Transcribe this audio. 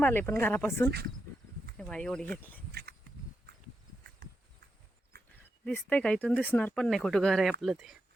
आले पण घरापासून. हे बाई, एवढी घेतली. दिसतंय का इथून? दिसणार पण नाही कुठं घर आहे आपलं ते.